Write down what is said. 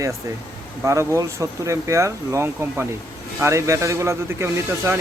আছে, 12 volt 70 ampere long company. আর এই ব্যাটারিগুলো যদি কেউ নিতে চান।